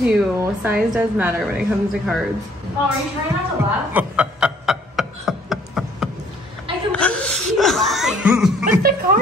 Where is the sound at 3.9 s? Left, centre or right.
Centre.